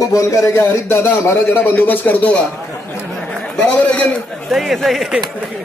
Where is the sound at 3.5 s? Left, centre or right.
Centre.